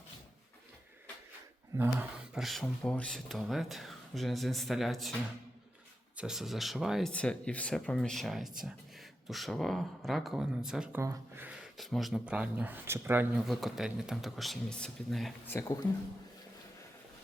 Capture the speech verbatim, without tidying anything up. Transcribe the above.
На першому поверсі туалет вже з інсталяцією. Це все зашивається і все поміщається. Душова, раковина, дзеркало. Тут можна пральню чи пральню в котельні, там також є місце під нею. Це кухня.